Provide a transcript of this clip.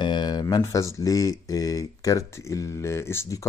منفذ لكارت ال SD.